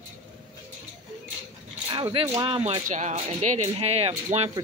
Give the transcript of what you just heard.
I was at Walmart, y'all, and they didn't have one.